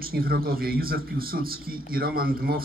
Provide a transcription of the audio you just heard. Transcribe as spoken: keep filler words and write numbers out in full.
Wrogowie Józef Piłsudski i Roman Dmowski.